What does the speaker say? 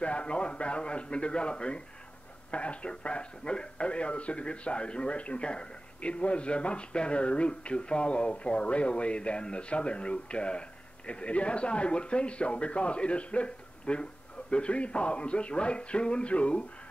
That North Battleford has been developing faster, faster than any other city of its size in Western Canada. It was a much better route to follow for railway than the southern route. Yes, I would think so, because it has split the three provinces right through and through.